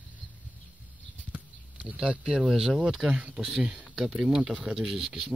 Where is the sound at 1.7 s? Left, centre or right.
Right.